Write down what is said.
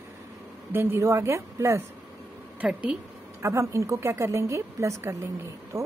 Then 0 आ गया plus 30। अब हम इनको क्या कर लेंगे, प्लस कर लेंगे। तो